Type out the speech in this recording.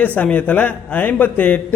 சமயத்தில் 58.